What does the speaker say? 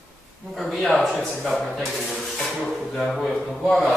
Ну, как бы я вообще всегда протягиваю шпаклевку для обоев на два раза.